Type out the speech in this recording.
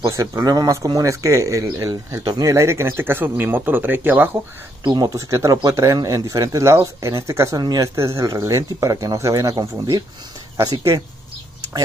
Pues el problema más común es que el tornillo del aire, que en este caso mi moto lo trae aquí abajo, tu motocicleta lo puede traer en diferentes lados. En este caso el mío, este es el relenti, para que no se vayan a confundir. Así que